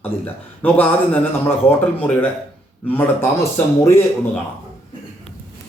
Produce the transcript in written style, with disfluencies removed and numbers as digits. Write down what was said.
അതില്ല. നോക്കാം, ആദ്യം തന്നെ നമ്മുടെ ഹോട്ടൽ മുറിയുടെ, നമ്മുടെ താമസിച്ച മുറിയെ ഒന്ന് കാണാം.